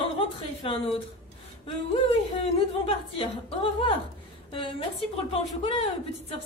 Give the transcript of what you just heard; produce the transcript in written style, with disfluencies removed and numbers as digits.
De rentrer, fait un autre. Oui, nous devons partir. Au revoir. Merci pour le pain au chocolat, petite sorcière.